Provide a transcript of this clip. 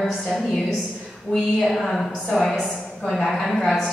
Of STEMMUS. So I guess going back, I'm a grad